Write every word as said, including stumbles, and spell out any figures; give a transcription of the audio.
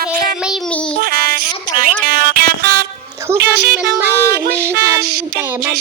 ไม่มีคำนะแต่ว่า ทุกคนมันไม่มีคำแต่มัน